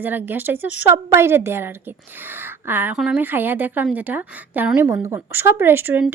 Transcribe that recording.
যারা গেস্ট আইছে সব বাইরে দেয়ার আর কি। আর এখন আমি খাইয়া দেখলাম যেটা, জানো বন্ধুগণ, সব রেস্টুরেন্ট।